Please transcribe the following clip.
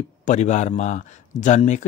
परिवारमा जन्मेकै।